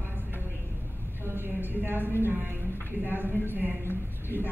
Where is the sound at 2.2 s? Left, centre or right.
Right.